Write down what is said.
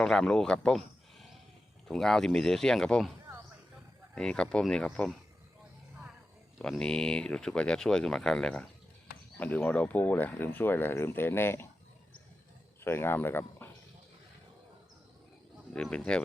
2-3 โลครับผม ถุงเอาที่มีเสียงครับผม นี่ครับผมนี่ครับผม ตอนนี้รู้สึกว่าจะช่วยขึ้นมากันเลยครับ มันดื่มเอาดอกพูเลยดื่มช่วยเลยดื่มเตแน่ สวยงามเลยครับ ดื่มเป็นแถว